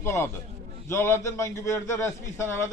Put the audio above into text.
Bo'ladi. Jaloliddin Manguberdi rasmiy sanalarda.